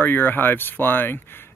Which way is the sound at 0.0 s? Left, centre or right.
Left.